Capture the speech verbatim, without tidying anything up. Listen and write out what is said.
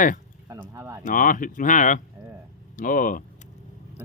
ขนมห้าบาท เนาะสิบห้าเหรอ เออ โอ้